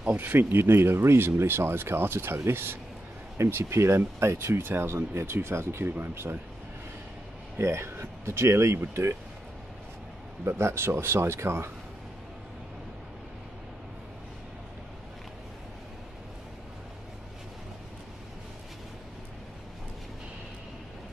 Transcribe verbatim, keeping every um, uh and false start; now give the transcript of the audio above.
I would think you'd need a reasonably sized car to tow this. M T P L M A two thousand, yeah, two thousand kilograms. So yeah, the G L E would do it, but that sort of size car.